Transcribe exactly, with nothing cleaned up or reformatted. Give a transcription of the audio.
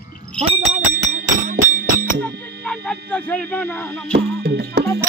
கிண்ணன் பெற்ற செல்வனானம்மா.